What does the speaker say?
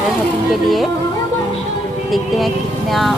Hopping के लिए। देखते हैं कितना।